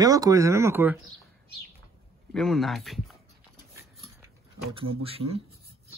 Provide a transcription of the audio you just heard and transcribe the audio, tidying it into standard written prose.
Mesma coisa, mesma cor. Mesmo naipe. A última buchinha.